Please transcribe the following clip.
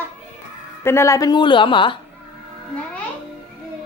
เป็นอะไรเป็นงูเหลือมเหรอ Nej.